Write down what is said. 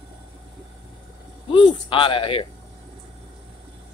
Woo, it's hot out here.